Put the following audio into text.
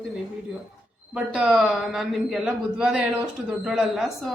Video. But ನಾನು ನಿಮಗೆಲ್ಲ ಬುದ್ಧಿವಾದ ಹೇಳುವಷ್ಟು ದೊಡ್ಡೋಳಲ್ಲ. ಸೊ.